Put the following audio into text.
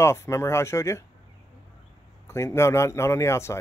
Off. Remember how I showed you? Clean. No, not on the outside.